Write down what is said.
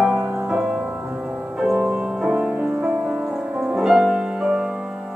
(no speech)